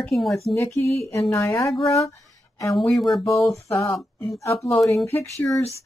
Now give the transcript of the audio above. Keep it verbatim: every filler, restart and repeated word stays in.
Working with Nikki in Niagara, and we were both uh, uploading pictures.